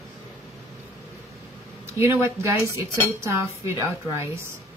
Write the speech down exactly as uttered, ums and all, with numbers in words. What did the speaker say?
You know what, guys? It's so tough without rice.